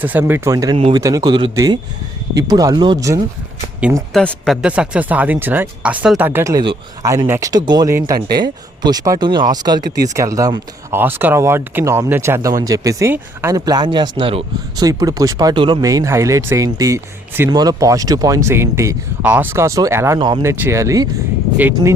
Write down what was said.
SSMB 29 మూవీతోనే కుదురుద్ది. ఇప్పుడు అల్లు అర్జున్ ఇంత పెద్ద సక్సెస్ సాధించినా అస్సలు తగ్గట్లేదు. ఆయన నెక్స్ట్ గోల్ ఏంటంటే పుష్ప 2ని ఆస్కార్కి తీసుకెళ్దాం, ఆస్కార్ అవార్డుకి నామినేట్ చేద్దామని చెప్పేసి ఆయన ప్లాన్ చేస్తున్నారు. సో ఇప్పుడు పుష్ప 2లో మెయిన్ హైలైట్స్ ఏంటి, సినిమాలో పాజిటివ్ పాయింట్స్ ఏంటి, ఆస్కార్స్లో ఎలా నామినేట్ చేయాలి, ఎటు.